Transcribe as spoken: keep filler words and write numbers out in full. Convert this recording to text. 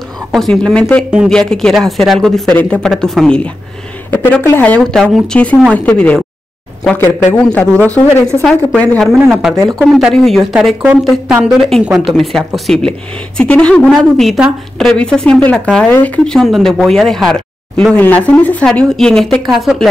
o simplemente un día que quieras hacer algo diferente para tu familia. Espero que les haya gustado muchísimo este video. Cualquier pregunta, duda o sugerencia, saben que pueden dejármelo en la parte de los comentarios y yo estaré contestándole en cuanto me sea posible. Si tienes alguna dudita, revisa siempre la caja de descripción donde voy a dejar los enlaces necesarios y en este caso la